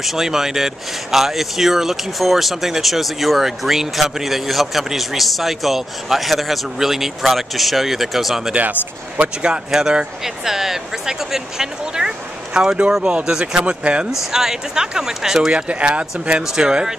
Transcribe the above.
Socially minded. If you're looking for something that shows that you are a green company, that you help companies recycle, Heather has a really neat product to show you that goes on the desk. What you got, Heather? It's a Recyclebin pen holder. How adorable. Does it come with pens? It does not come with pens. So we have to add some pens to it.